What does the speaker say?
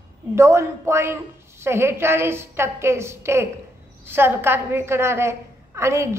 2.46% stake सरकार विकणार आहे आणि.